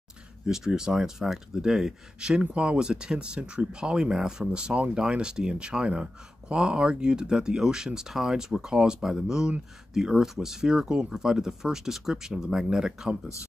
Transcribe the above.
History of Science fact of the day. Shen Kuo was a 10th century polymath from the Song Dynasty in China. Kuo argued that the ocean's tides were caused by the moon, the earth was spherical, and provided the first description of the magnetic compass.